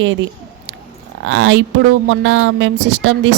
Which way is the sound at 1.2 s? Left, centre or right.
Right.